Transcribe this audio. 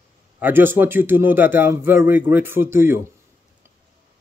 I just want you to know that I am very grateful to you.